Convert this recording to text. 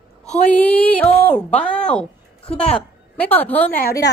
เฮ้ย โอ้ว้าว คือแบบไม่เปิดเพิ่มแล้วดิ